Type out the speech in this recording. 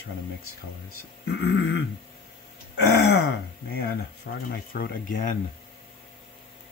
Trying to mix colors. Man, frog in my throat again.